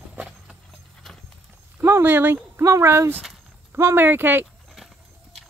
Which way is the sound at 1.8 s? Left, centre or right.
Right.